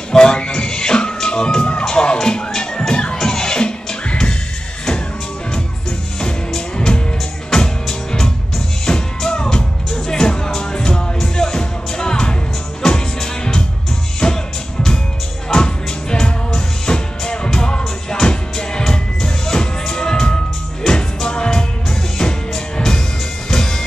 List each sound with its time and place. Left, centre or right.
0.1 s music: centre
5.5 s music: centre